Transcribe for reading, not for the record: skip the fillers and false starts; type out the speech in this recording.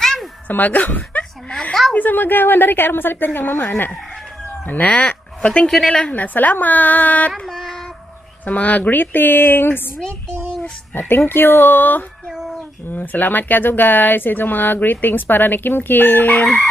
Sa magaw. Sa magaw. Sa magawan dari kay masalipdan kang mama ana. Ana. Pag thank you nila. Na salamat. Salamat. Sa mga greetings. Greetings. Thank you. Thank you. Salamat ka guys sa inyong mga greetings para ni Kim Kim.